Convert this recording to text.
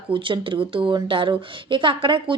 కూర్చొని తిరుగుతూ ఉంటారు. ఇక అక్కడే.